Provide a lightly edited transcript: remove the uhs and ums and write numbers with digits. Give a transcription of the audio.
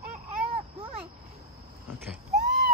Okay.